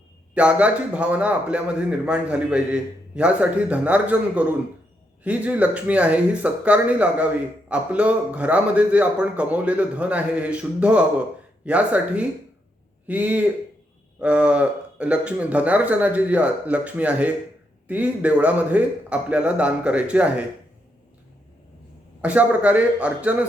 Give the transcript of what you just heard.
त्यागाची भावना आपल्यामध्ये निर्माण झाली पाहिजे. ह्यासाठी धनार्जन करून ही जी लक्ष्मी आहे ही सत्कारणी लागावी, आपलं घरामध्ये जे आपण कमवलेलं धन आहे हे शुद्ध व्हावं, यासाठी ही लक्ष्मी धनार्जनाची जी लक्ष्मी आहे ती देवळामध्ये आपल्याला दान करायची आहे. अशा प्रकारे अर्चन.